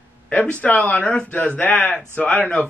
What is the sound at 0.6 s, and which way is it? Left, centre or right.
Speech, left.